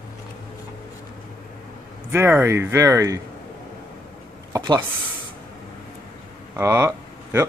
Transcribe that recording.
Very, very a plus. Yep.